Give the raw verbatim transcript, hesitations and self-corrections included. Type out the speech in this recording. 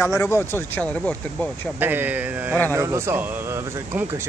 All'aeroporto, non so se c'è l'aeroporto, boh, c'è Bologna. Eh, non lo so, comunque.